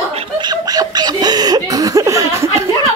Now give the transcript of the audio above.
Di